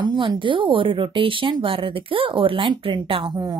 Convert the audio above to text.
வந்து ஒரு ரொட்டேஷன் வர்றதுக்கு ஒரு லைன் பிரிண்ட் ஆகும்.